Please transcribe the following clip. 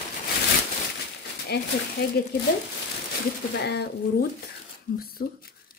آخر حاجة كده جبت بقى ورود، بصوا.